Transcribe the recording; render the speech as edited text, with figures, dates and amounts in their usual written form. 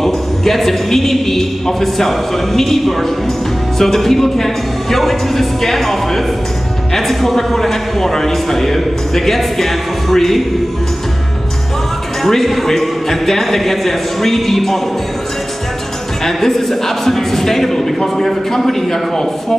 Gets a mini-me of himself, so a mini version, so the people can go into the scan office at the Coca-Cola headquarters in Israel, they get scanned for free, really quick, and then they get their 3D model. And this is absolutely sustainable because we have a company here called